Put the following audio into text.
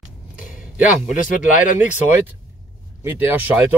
Ja, und es wird leider nichts heute mit der Schaltung.